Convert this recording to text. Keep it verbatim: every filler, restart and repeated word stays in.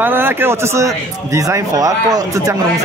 那个我就是 design for 那个这样东西。